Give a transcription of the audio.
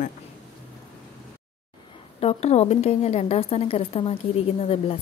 Doctor Robin കഴിഞ്ഞാൽ രണ്ടാം സ്ഥാനം കരസ്ഥമാക്കിയിരിക്കുന്നത്.